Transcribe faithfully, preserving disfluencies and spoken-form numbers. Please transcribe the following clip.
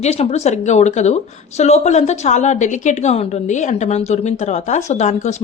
చేసినప్పుడు సరిగ్గా ఉడకదు. సో లోపలంతా చాలా డెలికేట్గా ఉంటుంది, అంటే మనం తురిమిన తర్వాత. సో దానికోసం.